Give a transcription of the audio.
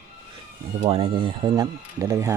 Cái vòi này thì hơi ngắn, đây là cái hàm.